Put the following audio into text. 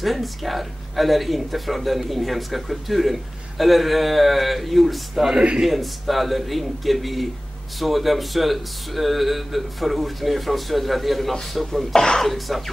Svenskar eller inte från den inhemska kulturen. Eller Hjulsta, eller Tensta eller Rinkeby. Så de förorterna från södra delen av Stockholm till exempel.